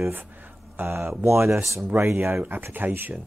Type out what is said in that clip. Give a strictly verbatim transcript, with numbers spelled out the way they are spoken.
Of uh, wireless and radio application.